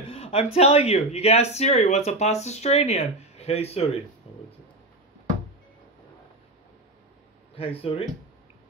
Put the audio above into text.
I'm telling you, you can ask Siri what's a Postustranian. Hey Siri. Hey Siri.